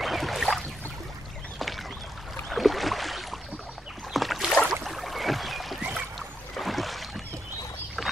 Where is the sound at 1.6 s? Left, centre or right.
Centre.